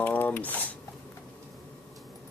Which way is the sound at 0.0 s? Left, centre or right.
Left.